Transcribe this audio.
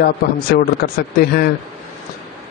आप हमसे ऑर्डर कर सकते हैं।